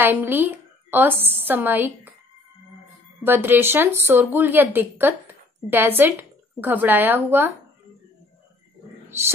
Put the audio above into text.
Timely असामयिक, बदरेशन शोरगुल या दिक्कत, डेजर्ट घबराया हुआ।